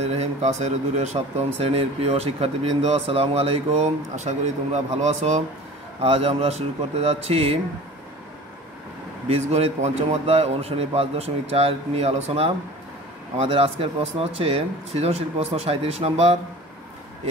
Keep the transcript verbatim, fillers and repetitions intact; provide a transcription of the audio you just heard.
রহিম। কাছের দূরের সপ্তম শ্রেণীর প্রিয় শিক্ষার্থীবৃন্দ, আসসালামু আলাইকুম। আশা করি তোমরা ভালো আছো। আজ আমরা শুরু করতে যাচ্ছি বীজগণিত পঞ্চম অধ্যায় অনুশীলনী পাঁচ দশমিক চার নিয়ে আলোচনা। আমাদের আজকের প্রশ্ন হচ্ছে সৃজনশীল প্রশ্ন সাঁইত্রিশ নম্বর।